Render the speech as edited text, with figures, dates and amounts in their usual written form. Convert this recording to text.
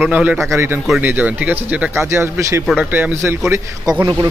না হলে টাকা রিটার্ন করে নিয়ে যাবেন, ঠিক আছে? যেটা কাজে আসবে সেই প্রোডাক্টটাই আমি সেল করি, কখনো কোনো।